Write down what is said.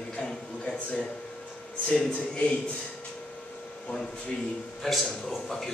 We can look at the 78.3% of population.